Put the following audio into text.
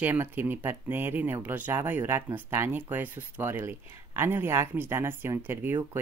Emotivni partneri ne ublažavaju ratno stanje koje su stvorili. Anelija Ahmić danas je u intervjuu koji